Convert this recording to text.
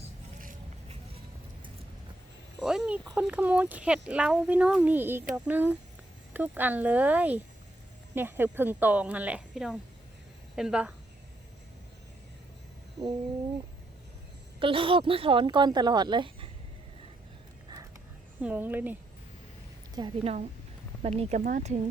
โอ้ยมีคนขโมยเห็ดเราพี่น้องนี่อีกดอกนึง ทุกอันเลย เนี่ยเห็ดผึ่งตองนั่นแหละพี่น้อง เห็นปะ โอ้ กระลอกมาถอนก่อนตลอดเลย งงเลยนี่ จ้าพี่น้อง บัดนี้ก็มาถึง